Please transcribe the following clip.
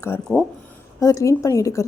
இருக்கும். அதை க்ளீன் பண்ணி எடுக்கிறது.